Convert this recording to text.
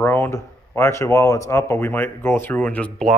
Ground. Well, actually while it's up, but we might go through and just block.